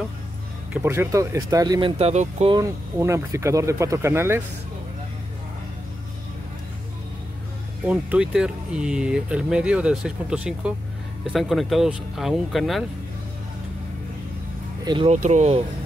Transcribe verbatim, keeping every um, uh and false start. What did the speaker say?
Que por cierto está alimentado con un amplificador de cuatro canales, un tweeter y el medio del seis punto cinco están conectados a un canal. El otro